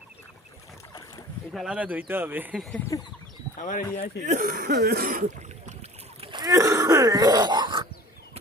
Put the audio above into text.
এই শালাটা ধুইতে হবে, আমার নিয়ে আসি।